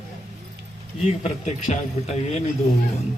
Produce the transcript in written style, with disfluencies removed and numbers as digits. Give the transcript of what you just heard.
ಈಗ ಪ್ರತ್ಯಕ್ಷ ಆಗ್ಬಿಟ್ಟ, ಏನಿದು ಅಂತ.